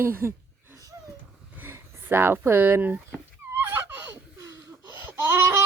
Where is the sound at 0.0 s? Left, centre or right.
Right.